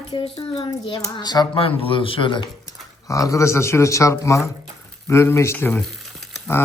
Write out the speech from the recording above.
Bakıyorsunuz onun cevabı. Çarpmayı mı buluyoruz şöyle? Arkadaşlar şöyle çarpma, bölme işlemi.